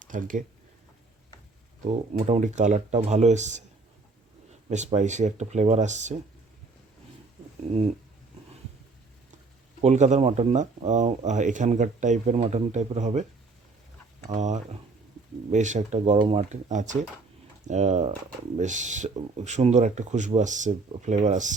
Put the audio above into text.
থাকে। তো মোটামুটি কালারটা ভালো এসছে, বেশ স্পাইসি একটা ফ্লেভার আসছে। কলকাতার মাটন না, এখানকার টাইপের মাটন টাইপের হবে। আর বেশ একটা গরম মাটন আছে, বেশ সুন্দর একটা খুশবু আসছে, ফ্লেভার আসছে।